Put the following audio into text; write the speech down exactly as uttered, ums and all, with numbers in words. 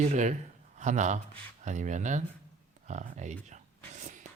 를 하나 아니면은 아, A죠.